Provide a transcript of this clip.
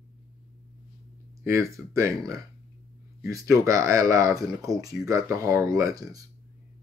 Here's the thing, man. You still got allies in the culture. You got the Harlem Legends.